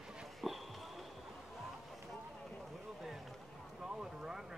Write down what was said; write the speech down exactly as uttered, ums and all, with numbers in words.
Wilden, solid run.